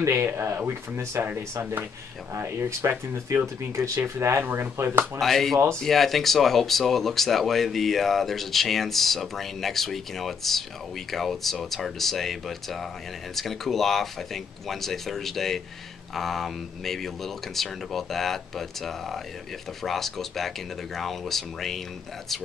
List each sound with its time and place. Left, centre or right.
0.0 s speech: right
2.3 s speech: right
3.3 s speech: right
4.2 s speech: right
4.5 s speech: right
5.2 s speech: centre